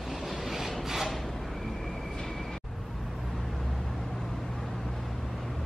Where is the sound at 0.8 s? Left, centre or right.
Centre.